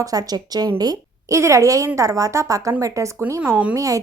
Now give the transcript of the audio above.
ఒకసారి చెక్ చేయండి. ఇది రెడీ అయిన తర్వాత పక్కన పెట్టేసుకుని మా మమ్మీ అయితే.